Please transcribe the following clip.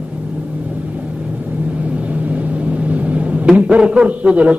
Il percorso dello